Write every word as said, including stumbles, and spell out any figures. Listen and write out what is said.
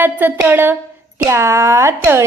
तळ, त्या तळ.